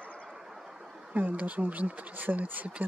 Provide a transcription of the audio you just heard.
И вот даже можно порисовать себе.